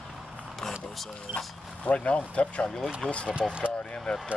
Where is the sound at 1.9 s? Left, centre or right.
Left.